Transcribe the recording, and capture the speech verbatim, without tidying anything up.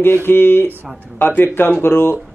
कि आप एक काम करो।